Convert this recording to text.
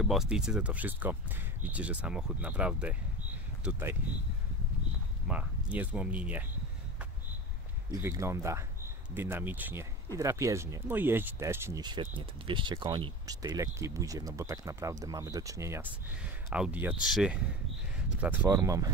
Chyba o stylistyce to wszystko. Widzicie, że samochód naprawdę tutaj ma niezłą linię i wygląda dynamicznie i drapieżnie. No i jeździ też nie świetnie, te 200 koni przy tej lekkiej budzie, no bo tak naprawdę mamy do czynienia z Audi A3, z platformą.